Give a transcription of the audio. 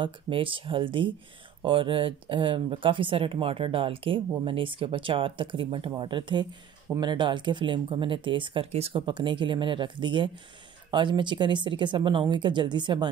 मिर्च, हल्दी और काफ़ी सारे टमाटर डाल के, वो मैंने इसके ऊपर 4 तकरीबन टमाटर थे, वो मैंने डाल के फ्लेम को मैंने तेज़ करके इसको पकने के लिए मैंने रख दी है। आज मैं चिकन इस तरीके से बनाऊंगी कि जल्दी से बन।